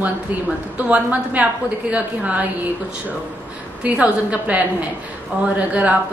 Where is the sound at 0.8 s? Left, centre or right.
Right.